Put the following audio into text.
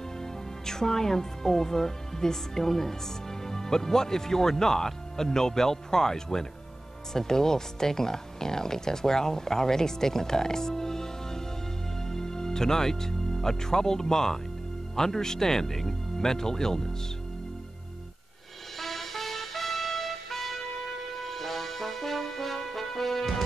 Triumph over this illness. But what if you're not a Nobel Prize winner? It's a dual stigma, you know, because we're all already stigmatized. Tonight, A Troubled Mind, Understanding Mental Illness.